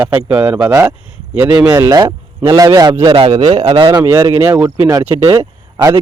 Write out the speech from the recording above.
Effect வருதுன்னு பார்த்தா எதுவுமே இல்லை, நல்லாவே அப்சர்வ் ஆகுது. அதாவது நம்ம ஏற்கனவே உட்பின் அடிச்சுட்டு அது.